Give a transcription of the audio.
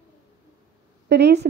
Prince.